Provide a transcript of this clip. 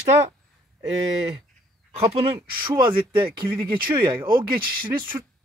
Kapının şu vaziyette kilidi geçiyor ya, o geçişini.